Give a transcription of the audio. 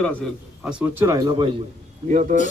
असेल, हा स्वच्छ राहिला पाहिजे. मी आता.